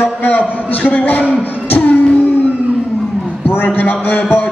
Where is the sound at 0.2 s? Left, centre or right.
Left.